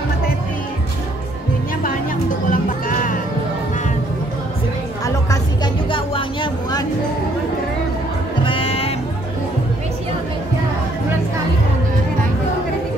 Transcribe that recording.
Sama Teti. Duitnya banyak untuk pulang bakar. Nah, alokasikan juga uangnya buat krem. Facial, facial. Bulan sekali.